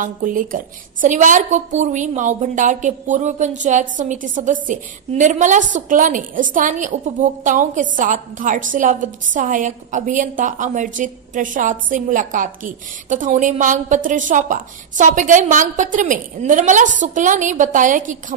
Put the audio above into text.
मांग को लेकर शनिवार को पूर्वी माओ भंडार के पूर्व पंचायत समिति सदस्य निर्मला शुक्ला ने स्थानीय उपभोक्ताओं के साथ घाटशिला विद्युत सहायक अभियंता अमरजीत प्रसाद से मुलाकात की तथा उन्हें मांग पत्र सौंपा। सौंपे गए मांग पत्र में निर्मला शुक्ला ने बताया कि।